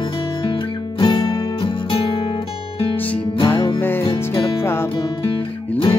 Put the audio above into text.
See, my old man's got a problem. He